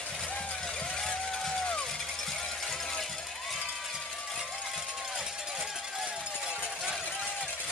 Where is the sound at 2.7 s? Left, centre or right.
Centre.